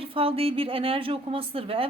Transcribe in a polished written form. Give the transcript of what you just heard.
Fal değil, bir enerji okumasıdır ve